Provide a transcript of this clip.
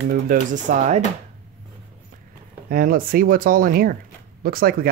Move those aside. And let's see what's all in here. Looks like we got